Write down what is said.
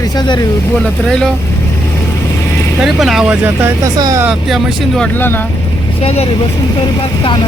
शेजारी बोलत राहिलो तरी पण आवाज येत आहे. तसा त्या मशीन जोडला ना शेजारी बसून तरी फार कानात.